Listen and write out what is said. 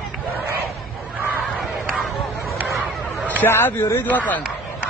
شعب يريد وطن.